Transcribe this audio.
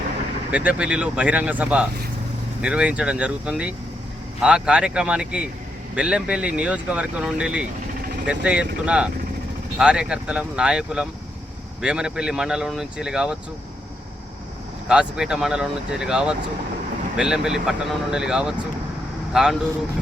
పెద్దపల్లిలో బహిరంగ సభ నిర్వహించడం జరుగుతుంది. ఆ కార్యక్రమానికి బెల్లంపల్లి నియోజకవర్గం నుండి పెద్ద ఎత్తున కార్యకర్తలం, నాయకులం వేమనపల్లి మండలం నుంచి కావచ్చు, కాసిపేట మండలం నుంచి కావచ్చు, బెల్లంపల్లి పట్టణం నుండి కావచ్చు, తాండూరు,